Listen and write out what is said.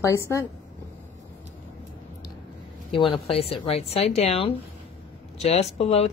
Placement. You want to place it right side down, just below.